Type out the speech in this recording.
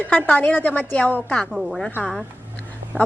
ขั้นตอนนี้เราจะมาเจียวกากหมูนะคะ